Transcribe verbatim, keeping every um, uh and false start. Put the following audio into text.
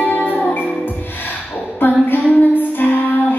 오빤 강남스타일.